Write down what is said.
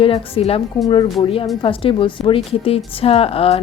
রাখছিলাম কুমড়োর বড়ি। আমি ফার্স্টেই বলছি বড়ি খেতে ইচ্ছা।